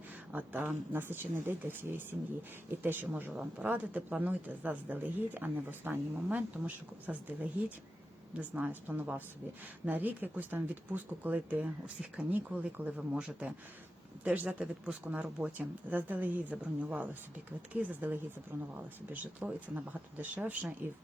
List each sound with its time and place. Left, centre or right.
0.3 s speech: right